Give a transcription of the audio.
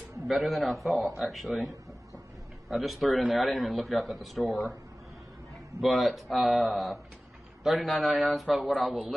Better than I thought, actually. I just threw it in there. I didn't even look it up at the store. But $39.99 is probably what I will